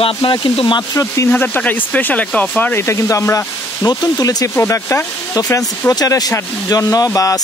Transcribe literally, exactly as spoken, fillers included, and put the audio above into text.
আপনারা কিন্তু মাত্র তিন হাজার টাকা স্পেশাল একটা অফার, এটা কিন্তু আমরা নতুন তুলেছি প্রোডাক্টটা। তো ফ্রেন্ডস, প্রচারের জন্য বা।